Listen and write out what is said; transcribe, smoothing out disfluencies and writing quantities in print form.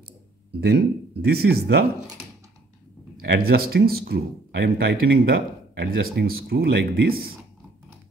Then this is the adjusting screw. I am tightening the adjusting screw like this.